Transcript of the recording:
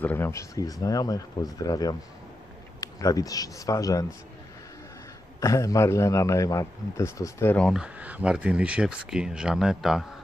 Pozdrawiam wszystkich znajomych, pozdrawiam Dawid Swarzędz, Marlena Neymar, Testosteron, Martin Lisiewski, Żaneta.